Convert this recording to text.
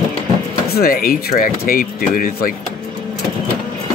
This is an 8-track tape, dude. It's like...